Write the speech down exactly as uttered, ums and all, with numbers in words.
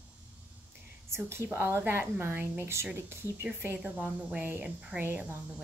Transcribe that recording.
So keep all of that in mind. Make sure to keep your faith along the way and pray along the way.